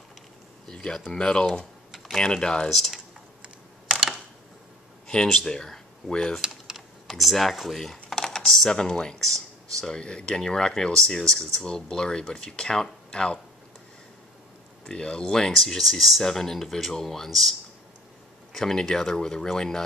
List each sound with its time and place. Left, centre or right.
0.7 s speech: centre
1.1 s speech: left
5.0 s speech: centre
6.4 s typing: centre
7.1 s speech: centre
8.1 s computer keyboard: centre
8.6 s speech: centre
11.6 s speech: left
14.9 s speech: left
15.5 s speech: centre